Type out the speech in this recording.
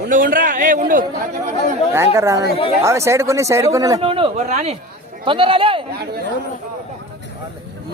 ఉండు, ఉండరా, ఏ ఉండు. యాంకర్ రాను. అవి సైడ్ కొన్ని, సైడ్ కొన్ని. ఉండు, ఉండు, రాని తొందరలే.